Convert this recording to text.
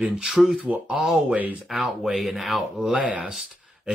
Then truth will always outweigh and outlast a